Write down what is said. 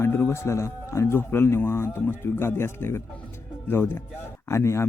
मांडीवर बसलेला आणि झोपलेला निवांत मस्त गादी असल्यागत. जाऊ द्या. आणि आम्ही.